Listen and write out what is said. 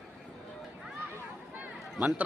మంత్ర.